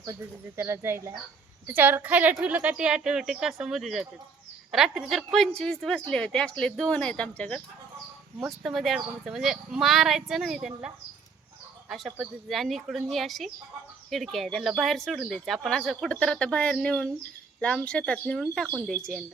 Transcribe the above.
पद्धतीने त्याला जायला त्याच्यावर खायला ठेवलं का ते ऑटोमॅटिक असं मध्ये जातात. रात्री तर 25 बसले होते, असले दोन आहेत आमच्याकडं. मस्त मध्ये अडकून, म्हणजे मारायचं नाही त्यांना अशा पद्धतीने. आणि इकडून ही अशी खिडकी आहे, त्यांना बाहेर सोडून द्यायचं. आपण असं कुठं तर आता बाहेर नेऊन लांब शेतात नेऊन टाकून द्यायचे यांना.